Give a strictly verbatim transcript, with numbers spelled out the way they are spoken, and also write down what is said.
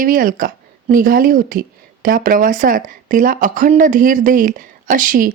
देवी अलका निघाली होती. त्या प्रवासात तिला अखंड धीर देईल अशी.